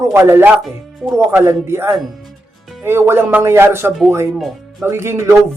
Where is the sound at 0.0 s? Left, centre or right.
Right.